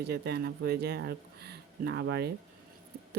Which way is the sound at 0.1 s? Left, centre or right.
Right.